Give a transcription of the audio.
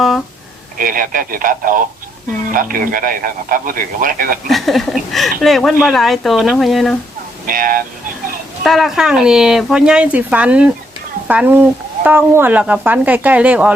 เออแล้วแต่สิตัดเอา ตัดถือก็ได้ท่านตัดบ่ถือก็บ่ได้ท่าน เลขมันบ่หลายโตเนาะพ่อใหญ่เนาะ แม่น แต่ละครั้งนี่พ่อใหญ่สิฝันต้องงวดแล้วก็ฝันใกล้ๆเลขออก